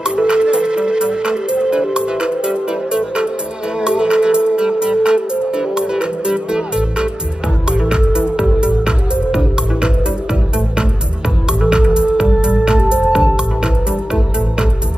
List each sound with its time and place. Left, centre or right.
0.0 s music: right
11.6 s music: right